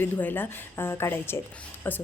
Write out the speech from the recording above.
धुवायला काढायचे आहेत. असो.